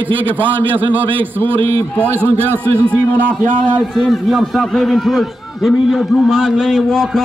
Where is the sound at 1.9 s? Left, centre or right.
Right.